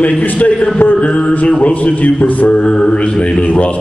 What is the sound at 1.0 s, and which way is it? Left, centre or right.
Mantra, left.